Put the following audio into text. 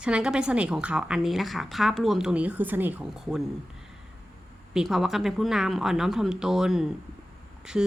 ฉะนั้นก็เป็นเสน่ห์ของเขาอันนี้แหละค่ะ ภาพรวมตรงนี้ก็คือเสน่ห์ของคุณ มีภาวะการเป็นผู้นำอ่อนน้อมถ่อมตน คื